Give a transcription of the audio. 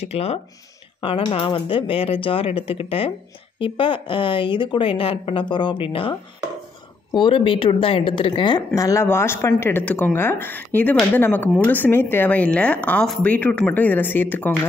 வச்சுக்கலாம். ஆனால் நான் வந்து வேறு ஜார் எடுத்துக்கிட்டேன். இப்போ இது கூட என்ன ஆட் பண்ண போகிறோம் அப்படின்னா, ஒரு பீட்ரூட் தான் எடுத்திருக்கேன். நல்லா வாஷ் பண்ணிட்டு எடுத்துக்கோங்க. இது வந்து நமக்கு முழுசுமே தேவையில்லை. ஆஃப் பீட்ரூட் மட்டும் இதில் சேர்த்துக்கோங்க.